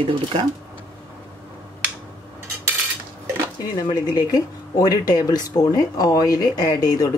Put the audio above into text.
ചെയ്ത് കൊടുക്കാം. ഇനി നമ്മളിതിലേക്ക് 1 table spoon oil add ചെയ്ത് കൊടുക്കാം.